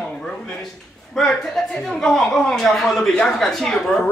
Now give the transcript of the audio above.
Bro, we let this shit. Bro, take them go home. Go home, y'all, for a little bit. Y'all just got chill, bro.